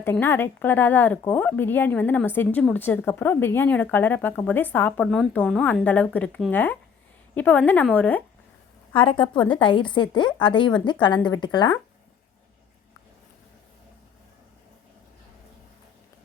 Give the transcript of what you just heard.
பார்த்திங்கன்னா ரெட் கலராக தான் இருக்கும். பிரியாணி வந்து நம்ம செஞ்சு முடிச்சதுக்கப்புறம் பிரியாணியோட கலரை பார்க்கும்போதே சாப்பிட்ணுன்னு தோணும், அந்த அளவுக்கு இருக்குங்க. இப்போ வந்து நம்ம ஒரு அரை கப் வந்து தயிர் சேர்த்து அதையும் வந்து கலந்து விட்டுக்கலாம்.